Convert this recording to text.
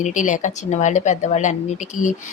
లేక చిన్నవాళ్ళు పెద్దవాళ్ళు అన్నిటికీ.